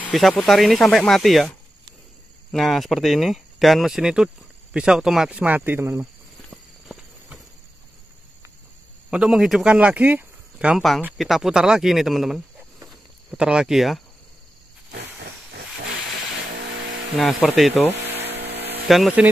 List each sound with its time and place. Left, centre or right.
0.3 s speech: centre
0.6 s speech: centre
2.5 s speech: centre
5.3 s speech: right
9.1 s speech: centre
9.8 s speech: right
11.1 s speech: centre
17.2 s speech: centre
18.9 s speech: centre